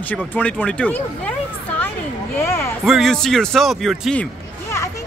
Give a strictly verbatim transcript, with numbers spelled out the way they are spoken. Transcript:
Of twenty twenty-two. We're very exciting, yeah. Where you see yourself, your team. Yeah, I think.